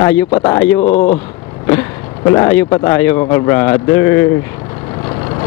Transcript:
Malayo pa tayo. Malayo pa tayo, mga brother.